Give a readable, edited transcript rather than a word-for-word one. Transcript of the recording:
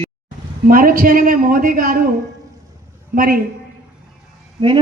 మరుక్షణమే మోదీ గారు మరి.